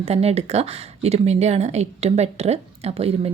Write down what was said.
തന്നെ എടുക്കുക. ഇരുമ്പിന്റെയാണ് ഏറ്റവും ബെറ്റർ. അപ്പോൾ ഇരുമ്പിന്റെ.